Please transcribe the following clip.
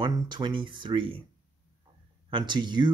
123. And to you,